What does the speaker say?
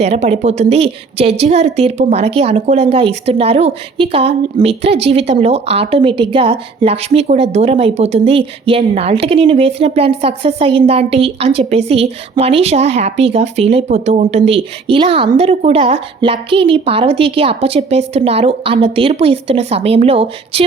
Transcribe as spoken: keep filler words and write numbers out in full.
తెర పడిపోతుంది. జడ్జి గారు తీర్పు మనకి అనుకూలంగా ఇస్తున్నారు. ఇక మిత్ర జీవితంలో ఆటోమేటిక్గా లక్ష్మి కూడా దూరం అయిపోతుంది. ఎన్నాళ్ళకి నేను వేసిన ప్లాన్ సక్సెస్ అయ్యిందా ఆంటీ అని చెప్పేసి మనీషా హ్యాపీగా ఫీల్ అయిపోతూ ఉంటుంది. ఇలా అందరూ కూడా లక్కీని పార్వతీకి అప్పచెప్పేస్తున్నారు అన్న తీర్పు ఇస్తున్న సమయంలో.